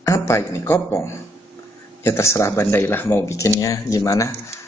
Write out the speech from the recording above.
Apa ini kopong? Ya terserah Bandai lah mau bikinnya gimana.